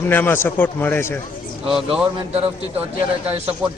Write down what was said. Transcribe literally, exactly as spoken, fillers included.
તમને આમાં સપોર્ટ મળે છે? ગવર્મેન્ટ તરફથી તો અત્યારે કાંઈ સપોર્ટ.